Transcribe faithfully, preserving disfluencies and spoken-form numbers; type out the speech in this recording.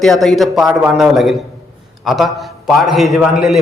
ते आता इथं पाड बांधावं लागेल. आता पाड हे जे बांधलेले.